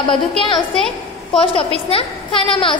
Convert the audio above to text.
આ બધું ક્યાં આવશે? પોસ્ટ ઓફિસના ખાનામાં આવશે.